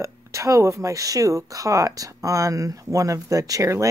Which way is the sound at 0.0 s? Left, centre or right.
Right.